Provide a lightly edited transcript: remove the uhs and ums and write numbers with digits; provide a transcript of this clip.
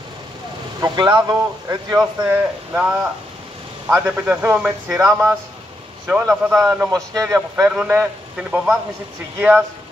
Του κλάδου, έτσι ώστε να αντεπιτεθούμε με τη σειρά μας σε όλα αυτά τα νομοσχέδια που φέρνουν, την υποβάθμιση της υγείας.